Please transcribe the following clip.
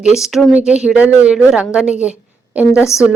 Guest ರೂಮಿಗೆ ಇಡಲು ಹೇಳು ರಂಗನಿಗೆ ಎಂದ.